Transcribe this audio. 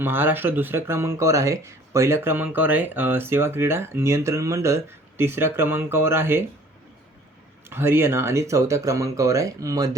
महाराष्ट्र दुसऱ्या क्रमांकावर आहे. पहिल्या क्रमांकावर आहे सेवा क्रीडा नियंत्रण मंडळ, तिसऱ्या क्रमांकावर आहे हरियाणा आणि चौथ्या क्रमांकावर आहे मध्य.